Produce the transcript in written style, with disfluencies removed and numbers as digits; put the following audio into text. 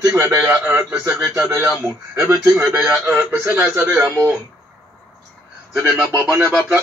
Everything weh deh a earth, mi seh greater deh a moon. Everything weh deh a earth, mi seh nicer deh a moon. Seh dem a bubble never